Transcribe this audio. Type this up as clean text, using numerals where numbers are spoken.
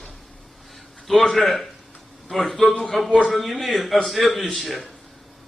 Кто Духа Божьего не имеет, а следующее.